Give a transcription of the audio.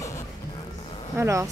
Alors,